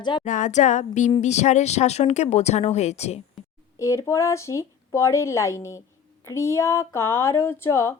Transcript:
রাজা বিম্বিসারের শাসনকে বোঝানো হয়েছে। এরপর আসি পরের লাইনে, ক্রিয়াকার চ।